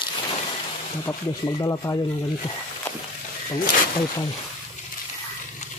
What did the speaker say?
Dapat guys, magdala tayo ng ganito. Pang paypay.